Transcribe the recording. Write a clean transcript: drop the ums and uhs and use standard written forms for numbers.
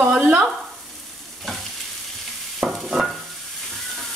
Pollo.